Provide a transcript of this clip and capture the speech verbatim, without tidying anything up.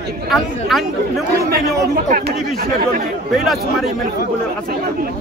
An an le mu me ñoo du o kudi gi jouer do me Beyla Soumaré men footballeur xase.